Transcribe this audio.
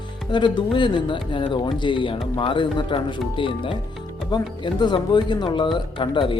എന്നിട്ട് ദൂരെ നിന്ന് ഞാനത് ഓൺ ചെയ്യുകയാണ്. മാറി നിന്നിട്ടാണ് ഷൂട്ട് ചെയ്യുന്നത്. അപ്പം എന്ത് സംഭവിക്കുന്നുള്ളത് കണ്ടറിയാം.